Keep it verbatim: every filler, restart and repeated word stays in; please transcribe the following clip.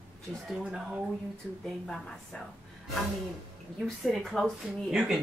Just doing the whole YouTube thing by myself. I mean, you sitting close to me. You can.